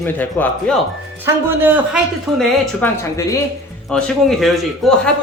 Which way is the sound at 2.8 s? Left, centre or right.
Centre.